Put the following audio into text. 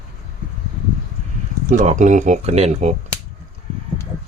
มันออก16ก็เน้น6